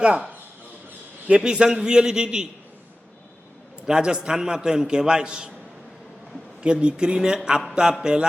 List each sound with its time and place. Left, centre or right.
0.0 s speech: right
1.5 s a man's voice: centre
3.8 s a man's voice: centre
6.6 s a man's voice: centre